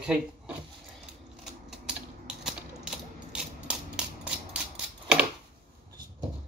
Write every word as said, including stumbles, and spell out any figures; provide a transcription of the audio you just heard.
Keep.